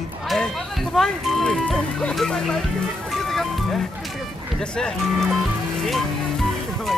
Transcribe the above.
ভাই। গেছে।